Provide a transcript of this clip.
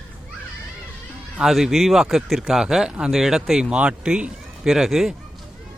அது விரிவாக்கத்திற்காக அந்த இடத்தை மாற்றி பிறகு.